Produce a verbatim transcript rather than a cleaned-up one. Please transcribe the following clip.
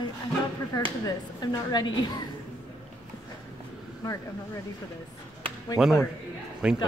I'm not prepared for this. I'm not ready. Mark, I'm not ready for this. One more. Winkler.